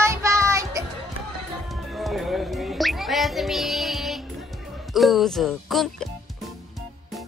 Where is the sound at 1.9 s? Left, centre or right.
Centre.